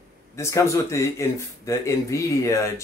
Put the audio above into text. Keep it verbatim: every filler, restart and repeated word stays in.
This comes with the, the NVIDIA.